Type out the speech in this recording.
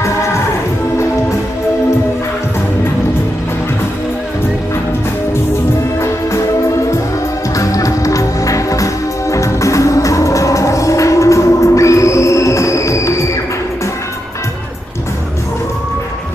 (no speech)